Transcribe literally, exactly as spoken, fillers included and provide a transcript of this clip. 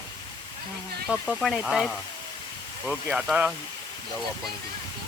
हा, पप्पा पण येत आहेत. हा. ओके, आता जाऊ आपण इथून.